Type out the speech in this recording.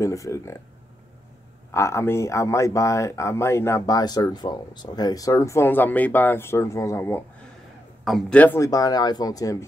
Benefit in that. I mean, I might not buy certain phones, okay? Certain phones I may buy, certain phones I won't. I'm definitely buying the iPhone 10.